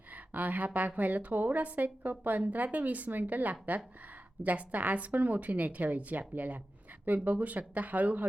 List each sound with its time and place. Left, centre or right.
0.1 s a woman's voice: right